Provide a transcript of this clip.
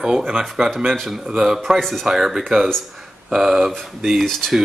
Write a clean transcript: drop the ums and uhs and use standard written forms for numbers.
Oh, and I forgot to mention the price is higher because of these two.